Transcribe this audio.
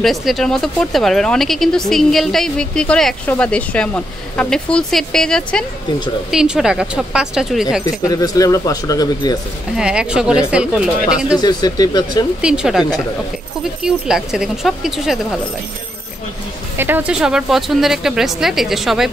ব্রেসলেটের মতো পড়তে পারবেন। অনেকে কিন্তু সিঙ্গেলটাই বিক্রি করে 100 বা 150 এমন, আপনি ফুল সেট পেয়ে যাচ্ছেন 300 টাকা। 300 টাকা, পাঁচটা চুড়ি থাকছে। করে বেচলে আমরা 500 টাকা বিক্রি আছে। হ্যাঁ, 100 করে সেল করলো, এটা কিন্তু সেটটাই পাচ্ছেন 300 টাকা। ওকে, খুবই কিউট লাগছে দেখুন, সব কিছুর সাথে ভালো লাগছে। এটা হচ্ছে সবার পছন্দের একটা ব্রেসলেট, এই যে সবাই।